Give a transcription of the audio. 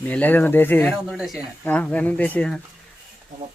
എല്ലാവരും ഒന്ന് ടേസ്റ്റ് ചെയ്തേ. ഒന്നുകൂടെ ടേസ്റ്റ് ചെയ്യാൻ. ആ, വേണം, ടേസ്റ്റ് ചെയ്യാം.